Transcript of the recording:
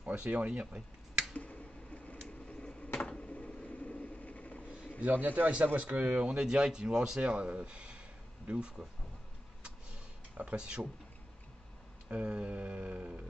On va essayer en ligne après. Les ordinateurs, ils savent où est-ce qu'on est direct, ils nous resserrent de ouf quoi. Après c'est chaud.